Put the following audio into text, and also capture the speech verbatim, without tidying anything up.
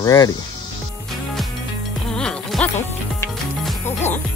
Ready. Alright, I'm guessing it's in here.